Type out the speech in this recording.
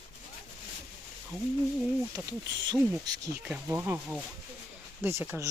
О, та тут сумок скільки. Вау. Дивіться, яка.